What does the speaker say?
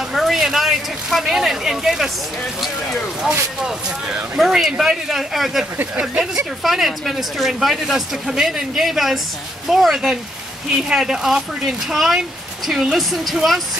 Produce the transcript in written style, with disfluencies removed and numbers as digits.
Murray and I to come in and gave us. Murray invited us, or the minister, finance minister, invited us to come in and gave us more than he had offered in time to listen to us.